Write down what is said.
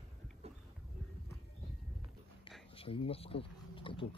シャインマスカットかどうか。